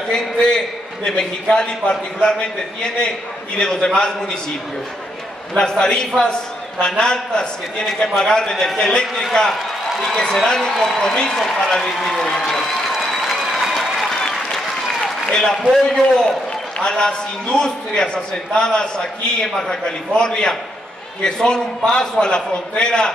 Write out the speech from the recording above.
Gente de Mexicali particularmente tiene y de los demás municipios. Las tarifas tan altas que tienen que pagar de energía eléctrica y que serán un compromiso para disminuirlas. El apoyo a las industrias asentadas aquí en Baja California, que son un paso a la frontera.